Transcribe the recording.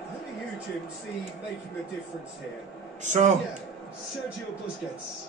Who do you, Jim, see making the difference here? Schau. Yeah, Sergio Busquets.